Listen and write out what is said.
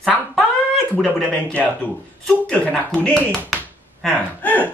Sampai ke budak-budak bengkel tu. Suka kan aku ni? Ha.